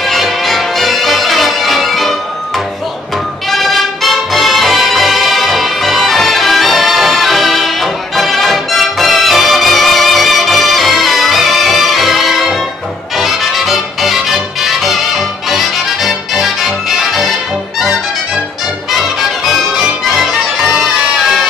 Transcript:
(no speech)